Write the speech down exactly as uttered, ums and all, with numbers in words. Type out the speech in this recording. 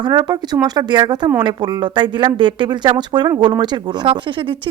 মাখানোর পর কিছু মশলা দেওয়ার কথা মনে পড়লো, তাই দিলাম দেড় টেবিল চামচ পরিমাণ গোলমরিচের গুঁড়ো। সব শেষে দিচ্ছি।